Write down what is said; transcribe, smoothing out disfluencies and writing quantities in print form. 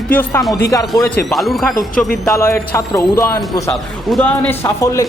তৃতীয় স্থান অধিকার করেছে বালুরঘাট উচ্চ বিদ্যালয়ের ছাত্র উদয়ন প্রসাদ। উদয়নের সাফল্যে।